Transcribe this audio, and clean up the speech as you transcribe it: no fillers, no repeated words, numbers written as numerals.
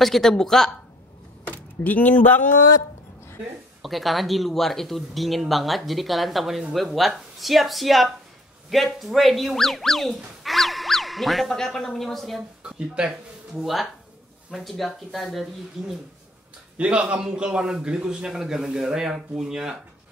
Pas kita buka, dingin banget. Oke, karena di luar itu dingin banget, jadi kalian temenin gue buat siap-siap. Get ready with me. Ini kita pakai apa namanya, Mas Rian? Heattech. Buat mencegah kita dari dingin. Jadi kalau kamu ke luar negeri, khususnya ke negara-negara yang punya